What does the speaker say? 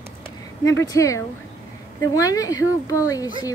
Number 2, the one who bullies you.